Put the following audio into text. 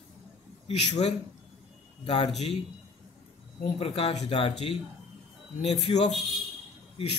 Ishwar Darji, Om Prakash Darji, nephew of.